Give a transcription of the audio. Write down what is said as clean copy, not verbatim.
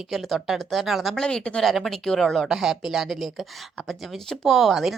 തൊട്ടടുത്ത് തന്നെയാണ്. നമ്മളെ വീട്ടിൽ നിന്ന് ഒരു അരമണിക്കൂറേ ഉള്ളൂ കേട്ടോ ഹാപ്പി ലാൻഡിലേക്ക്. അപ്പം ഞാൻ വിചാരിച്ചു പോവാം. അതിന്.